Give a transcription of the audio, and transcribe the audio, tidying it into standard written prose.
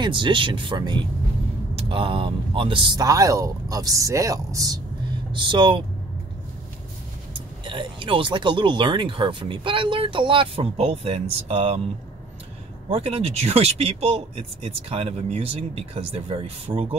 Transition for me on the style of sales. So, you know, it was like a little learning curve for me, but I learned a lot from both ends. Working under Jewish people, it's kind of amusing because they're very frugal.